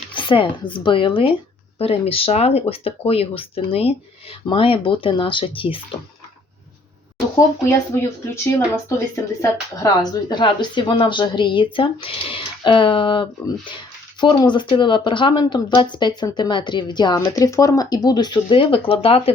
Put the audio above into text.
Все збили, перемішали, ось такої густини має бути наше тісто. Духовку я свою включила на 180 градусів, вона вже гріється. Форму застелила пергаментом 25 см в діаметрі форма, і буду сюди викладати.